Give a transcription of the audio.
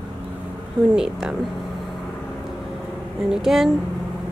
who need them. And again,